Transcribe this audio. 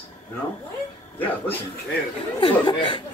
You know? What? Yeah, listen. Look.